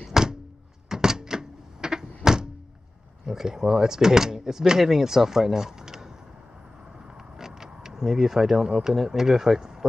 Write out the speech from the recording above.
Okay, well, it's behaving itself right now. Maybe if I don't open it, maybe if I